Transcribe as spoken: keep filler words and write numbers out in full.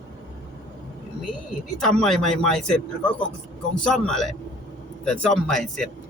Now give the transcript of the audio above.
นี่นี่ทำใหม่ใหม่ใหม่เสร็จก็คงคงซ่อมมาแหละ แต่ซ่อมใหม่เสร็จ